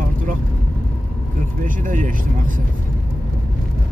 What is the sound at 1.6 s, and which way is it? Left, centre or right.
Speech, right.